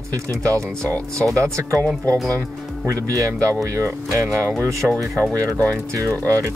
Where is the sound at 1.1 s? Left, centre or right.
Centre.